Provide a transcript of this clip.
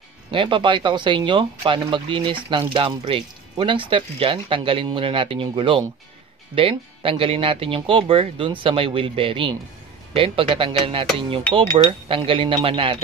Ngayon papakita ko sa inyo paano maglinis ng drum brake. Unang step dyan, tanggalin muna natin yung gulong. Then, tanggalin natin yung cover dun sa may wheel bearing. Then, pagkatanggal natin yung cover, tanggalin naman natin.